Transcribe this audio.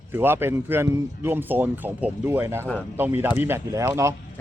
ถือว่าเป็นเพื่อนร่วมโซนของผมด้วยนะครับผมต้องมีดาร์บี้แมตช์อยู่แล้วเนาะ